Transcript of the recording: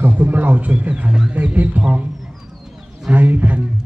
ก็คุณบ่าเล่าช่วยแก้ไข ได้ปิดทองในแผ่น